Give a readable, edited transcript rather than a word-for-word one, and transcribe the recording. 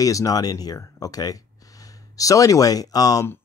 Is not in here, okay? So anyway,